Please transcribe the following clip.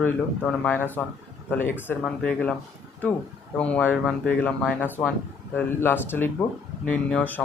রইল, তার মানে -1। তাহলে এক্সের মান পেয়ে গেলাম 2 এবং ওয়াইয়ের মান পেয়ে গেলাম -1। তাহলে লাস্টে লিখবো নির্ণেয়।